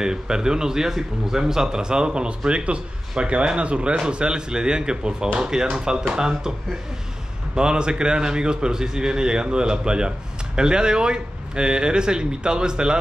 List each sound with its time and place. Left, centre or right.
0.0 s a man's voice: centre
7.5 s a man's voice: right